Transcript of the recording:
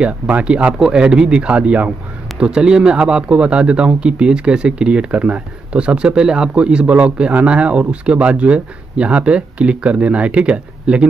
है, बाकी आपको ऐड भी दिखा दिया हूँ। तो चलिए मैं अब आपको बता देता हूँ कि पेज कैसे क्रिएट करना है। तो सबसे पहले आपको इस ब्लॉग पे आना है और उसके बाद जो है यहाँ पे क्लिक कर देना है, ठीक है। लेकिन